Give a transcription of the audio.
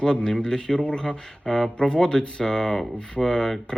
Складним для хірурга, проводиться в